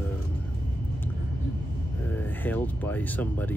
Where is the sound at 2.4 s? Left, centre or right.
Centre.